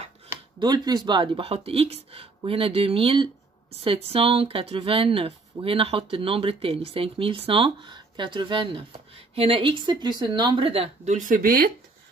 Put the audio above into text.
دول plus بعض، بحط x، وهنا 2789، وهنا أحط ال nombre التاني 5189. هنا x plus ال nombre ده، دول في بيت.